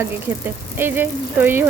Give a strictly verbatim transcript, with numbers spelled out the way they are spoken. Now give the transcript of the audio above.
লাগে খেতে। এই যে তৈরি।